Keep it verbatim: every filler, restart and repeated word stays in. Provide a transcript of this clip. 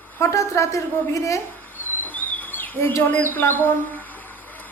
হঠাৎ রাতের গভীরে এই জলের প্লাবন।